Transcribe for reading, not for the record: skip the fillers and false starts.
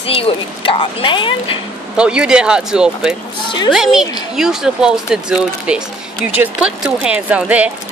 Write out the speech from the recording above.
See what we got, man. Told you that how to open. Seriously? Let me. You supposed to do this. You just put two hands down there.